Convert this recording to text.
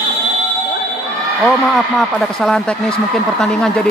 Oh maaf, ada kesalahan teknis, mungkin pertandingan jadi.